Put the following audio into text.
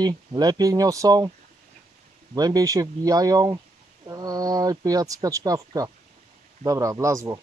Lepiej niosą, głębiej się wbijają. Ej, pijacka czkawka. Dobra, wlazło.